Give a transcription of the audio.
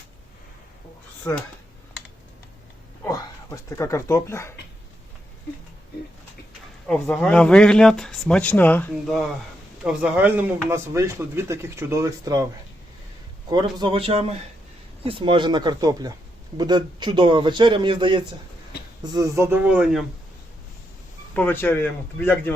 Все. О, ось така картопля. А в На загальному, вигляд смачна. Да. А в загальному в нас вийшло дві таких чудових страви. Короп з овочами і смажена картопля. Буде чудова вечеря, мені здається. З задоволенням повечеряємо. Тобі як, Діма?